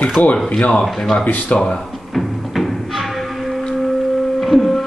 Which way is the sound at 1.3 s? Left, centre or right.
Left.